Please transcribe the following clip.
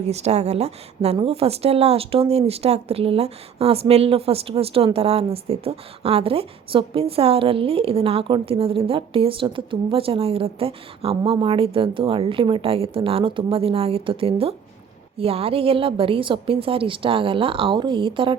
ಇಷ್ಟ ಆಗಲ್ಲ. ನನಗೂ ಫಸ್ಟೆಲ್ಲ ಅಷ್ಟೊಂದೇನು ಇಷ್ಟ ಆಗ್ತಿರ್ಲಿಲ್ಲ. Smell first first ಒಂಥರ ಅನ್ನಿಸ್ತಿತ್ತು. ಆದರೆ ಸೊಪ್ಪಿನ ಸಾರಲ್ಲಿ ಇದನ್ನು ಹಾಕೊಂಡು ತಿನ್ನೋದ್ರಿಂದ ಟೇಸ್ಟ್ ಅಂತೂ ತುಂಬ ಚೆನ್ನಾಗಿರುತ್ತೆ. ಅಮ್ಮ ಮಾಡಿದ್ದಂತೂ ಅಲ್ಟಿಮೇಟ್ ಆಗಿತ್ತು. ನಾನು ತುಂಬ ದಿನ ಆಗಿತ್ತು ತಿಂದು. ಯಾರಿಗೆಲ್ಲ ಬರೀ ಸೊಪ್ಪಿನ ಸಾರು ಇಷ್ಟ ಆಗಲ್ಲ, ಅವರು ಈ ಥರ.